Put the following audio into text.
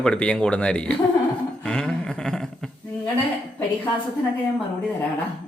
പഠിപ്പിക്കാൻ കൂടുന്നതായിരിക്കും. നിങ്ങളുടെ പരിഹാസത്തിനൊക്കെ ഞാൻ മറുപടി തരാടാ.